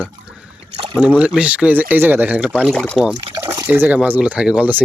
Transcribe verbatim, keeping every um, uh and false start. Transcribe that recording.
মানে বিশেষ করে এই যে এই জায়গায় দেখেন একটা পানি কিন্তু কম, এই জায়গায় মাছগুলো থাকে গলদা।